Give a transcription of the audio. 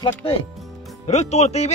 ស្លឹកទេឬតួនាទី។